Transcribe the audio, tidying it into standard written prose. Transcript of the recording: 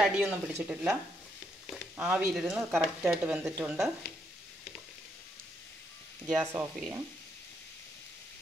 അടിയൊന്നും പിടിച്ചിട്ടില്ല. ആവിയിലിരുന്ന് കറക്റ്റായിട്ട് വെന്തിട്ടുണ്ട്. ഗ്യാസ് ഓഫ് ചെയ്യാം.